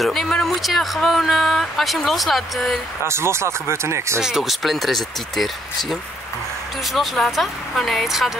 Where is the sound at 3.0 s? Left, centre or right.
Right.